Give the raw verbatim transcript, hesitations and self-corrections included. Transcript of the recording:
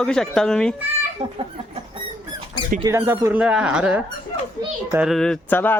बघू शकता तुम्ही तिकिटांचा पूर्ण हार. तर चला.